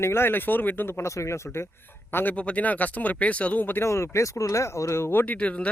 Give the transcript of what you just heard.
இல்லை ஷோரூம் எட்டு வந்து பண்ண சொல்லுவீங்களான்னு சொல்லிட்டு. நாங்கள் இப்போ பார்த்தீங்கன்னா கஸ்டமர் பிளேஸ், அதுவும் பார்த்தீங்கன்னா ஒரு பிளேஸ் கூட இல்லை, அவர் ஓட்டிகிட்டு இருந்த.